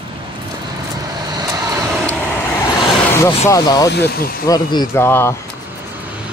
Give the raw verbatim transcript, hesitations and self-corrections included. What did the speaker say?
Za sada odvjetnik tvrdi da